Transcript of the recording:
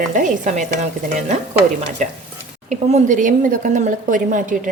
ഈ സമയത്ത് നമുക്കിതിനെ ഒന്ന് കോരി മാറ്റാം. ഇപ്പോൾ മുന്തിരിയും ഇതൊക്കെ നമ്മൾ കോരി മാറ്റിയിട്ടുണ്ട്.